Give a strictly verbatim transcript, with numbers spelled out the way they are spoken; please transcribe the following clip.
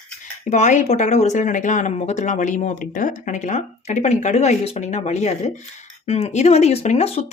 இப்போ ஆயில் போட்டால் கூட ஒரு சிலர் நினைக்கலாம், நம்ம முகத்துலலாம் வலியுமோ அப்படின்ட்டு நினைக்கலாம். கண்டிப்பாக நீங்கள் கடுகு ஆயில் யூஸ் பண்ணிங்கன்னா வலியாது. இது வந்து யூஸ் பண்ணிங்கன்னா சுத்த.